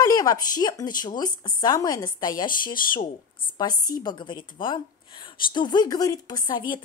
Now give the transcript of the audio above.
Далее вообще началось самое настоящее шоу. Спасибо, говорит, вам, что вы, говорит, посоветовали.